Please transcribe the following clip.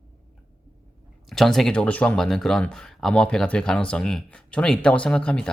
전 세계적으로 주목받는 그런 암호화폐가 될 가능성이 저는 있다고 생각합니다.